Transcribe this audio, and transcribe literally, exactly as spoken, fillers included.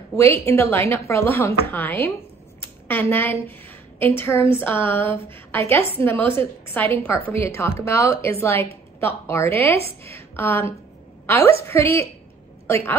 Wait in the lineup for a long time. And then in terms of, I guess the most exciting part for me to talk about is like the artist. Um, I was pretty, like I